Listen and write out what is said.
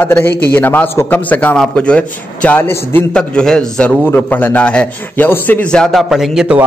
रहे कि ये नमाज को कम से कम आपको जो है 40 दिन तक जो है ज़रूर पढ़ना है, या उससे भी ज़्यादा पढ़ेंगे तो।